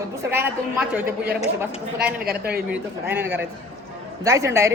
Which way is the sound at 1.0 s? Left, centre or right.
Right.